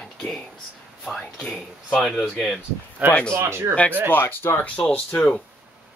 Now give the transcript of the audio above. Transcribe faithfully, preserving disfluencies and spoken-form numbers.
Games. Find games. Find those games. Find those games. Xbox, you're a bitch. Xbox, Dark Souls two.